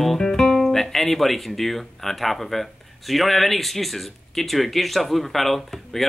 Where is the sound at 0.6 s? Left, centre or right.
Centre.